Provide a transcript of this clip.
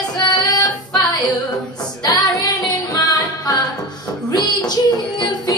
A fire starting in my heart, reaching a